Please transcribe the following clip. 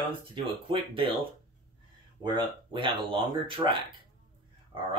Chose to do a quick build where we have a longer track. All right.